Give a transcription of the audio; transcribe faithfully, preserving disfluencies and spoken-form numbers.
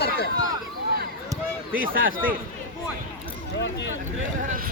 Ти, Саш, ти.